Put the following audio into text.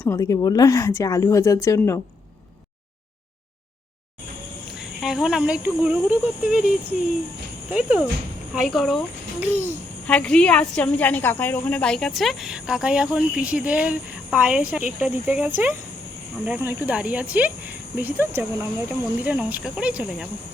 তোমাদেরকে বললাম না যে আলু ভাজার জন্য। এখন আমরা একটু ঘুরু ঘুরু করতে বেরিয়েছি, তাই তো? হাই করো। হ্যাঁ, ঘ্রি আসছে, আমি জানি। কাকাইয়ের ওখানে বাইক আছে। কাকাই এখন পিসিদের পায়ে এসে কেকটা দিতে গেছে। আমরা এখন একটু দাঁড়িয়ে আছি, বেশি দূর যাবো না, আমরা এটা মন্দিরে নমস্কার করেই চলে যাব।